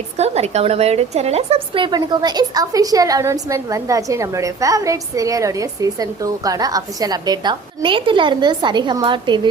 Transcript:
மறக்காம நம்ம யூடியூப் சேனலை சப்ஸ்கிரைப் பண்ணிக்கோங்க. Is official announcement வந்தாச்சு. நம்மளுடைய ஃபேவரட் சீரியலோடைய சீசன் 2க்கான அஃபிஷியல் அப்டேட் தான். நேத்துல இருந்து சரிகமா டிவி.